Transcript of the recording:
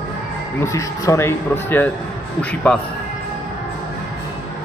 Ty musíš co nej prostě užší pas.